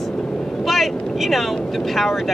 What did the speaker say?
But, you know, the power